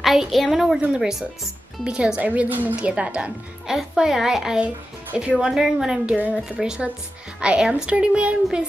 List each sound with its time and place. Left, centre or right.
0.0 s a woman's voice: centre
1.9 s a woman's voice: centre
6.1 s a woman's voice: right
6.6 s a woman's voice: centre